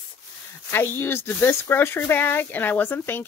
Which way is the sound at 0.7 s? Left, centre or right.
Left.